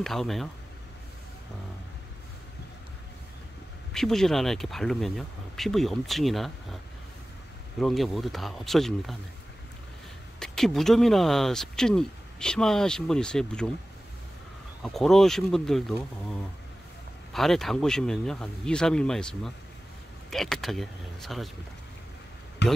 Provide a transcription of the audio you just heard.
다음에요, 피부질환에 이렇게 바르면요, 피부 염증이나 이런 게 모두 다 없어집니다. 네. 특히 무좀이나 습진 심하신 분 있어요. 무좀. 그러신 분들도 발에 담그시면요, 한 2, 3일만 있으면 깨끗하게 사라집니다.